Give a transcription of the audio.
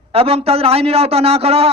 এবং তাদের আইনের আওতা না করা।